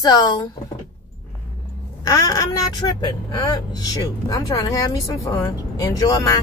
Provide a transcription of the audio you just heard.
So, I'm not tripping. Shoot, I'm trying to have me some fun. Enjoy my